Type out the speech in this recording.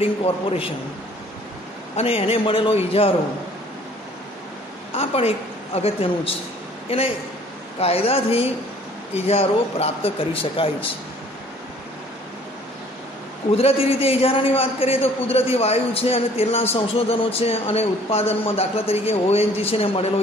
Corporation અને એને મળેલો ઇજારો, આ પણ એક અગત્યનું છે. એટલે કાયદાથી ઇજારો પ્રાપ્ત કરી શકાય છે. કુદરતી રીતે ઇજારાની વાત કરીએ તો કુદરતી વાયુ છે અને તેલના સંશોધનો છે અને ઉત્પાદનમાં દાખલા તરીકે ઓએનજીસીને મળેલો.